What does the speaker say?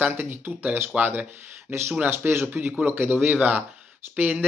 Tante di tutte le squadre, nessuna ha speso più di quello che doveva spendere.